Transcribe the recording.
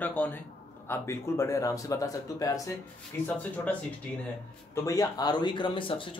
कौन है? आप बिल्कुल बड़े आराम से बता सकते हो प्यार से कि सबसे छोटा 16 है। तो भैया आरोही क्रम में सबसे